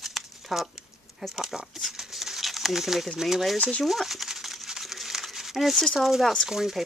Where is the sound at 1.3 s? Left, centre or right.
Centre.